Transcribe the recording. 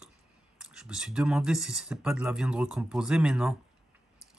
Je me suis demandé si c'était pas de la viande recomposée, mais non.